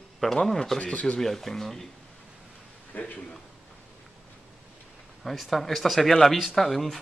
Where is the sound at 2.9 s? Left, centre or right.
Left.